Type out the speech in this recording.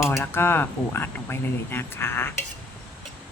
แล้วก็ปูอัดลงไปเลยนะคะ